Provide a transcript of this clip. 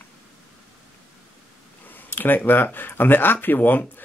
Connect that, and the app you want